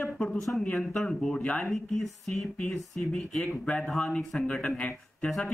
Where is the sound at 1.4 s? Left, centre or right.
Left.